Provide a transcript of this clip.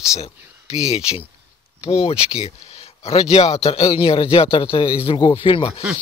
Печень, почки, радиатор. Не, радиатор это из другого фильма.